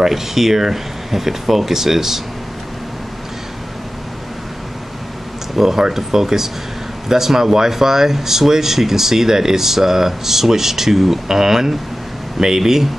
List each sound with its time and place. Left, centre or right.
0.0 s speech: centre
5.6 s speech: centre